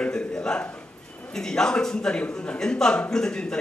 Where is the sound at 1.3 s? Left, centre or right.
Centre.